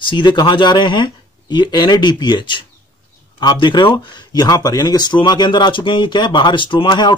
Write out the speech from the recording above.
सीधे कहां जा रहे हैं, ये NADPH आप देख रहे हो यहां पर, यानी कि स्ट्रोमा के अंदर आ चुके हैं। ये क्या है, बाहर स्ट्रोमा है और।